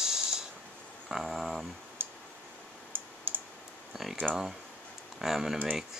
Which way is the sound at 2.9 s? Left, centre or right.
Right.